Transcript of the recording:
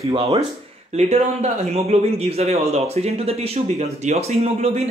Few hours. Later on, the hemoglobin gives away all the oxygen to the tissue, becomes deoxyhemoglobin,